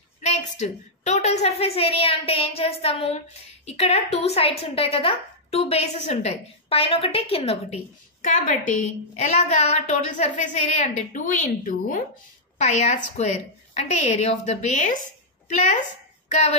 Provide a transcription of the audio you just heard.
Next total surface area అంటే ఏం చేస్తాము? ఇక్కడ టూ సైడ్స్ ఉంటాయి కదా, టూ బేసెస్ ఉంటాయి, పైన ఒకటి కింద ఒకటి. కాబట్టి ఎలాగా total surface area అంటే 2 into pi r square, అంటే area of the base plus curved.